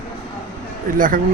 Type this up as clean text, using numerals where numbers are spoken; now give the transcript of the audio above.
এই লেখাগুলো।